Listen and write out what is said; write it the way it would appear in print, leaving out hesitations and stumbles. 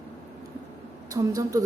점점 또.